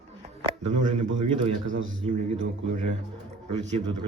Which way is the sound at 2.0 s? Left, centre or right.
Right.